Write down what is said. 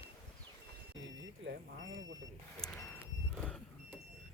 இருக்குல்ல மாங்கனி போட்டது.